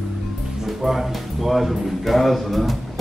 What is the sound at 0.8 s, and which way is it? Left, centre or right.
Speech, centre.